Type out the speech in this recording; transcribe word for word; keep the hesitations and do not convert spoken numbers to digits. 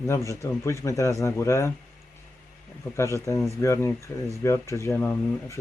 Dobrze, to pójdźmy teraz na górę. Pokażę ten zbiornik zbiorczy, gdzie mam.